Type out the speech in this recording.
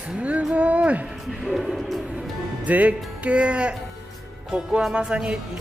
すごい。でっけえ。ここはまさに。